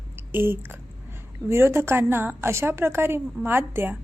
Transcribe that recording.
1. विरोधकांना अशा प्रकारे मात द्या.